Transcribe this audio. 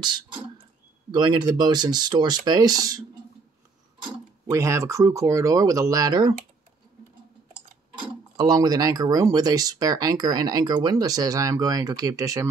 Going into the bosun's store space, we have a crew corridor with a ladder, along with an anchor room with a spare anchor and anchor windlasses. I am going to keep this in